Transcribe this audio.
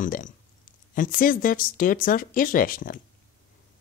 Them and says that states are irrational.